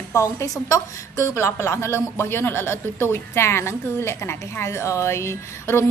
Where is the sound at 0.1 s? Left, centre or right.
Left.